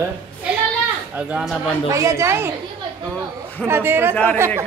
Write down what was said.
गाना बंद हो भैया जाए। तो जा रहे हैं।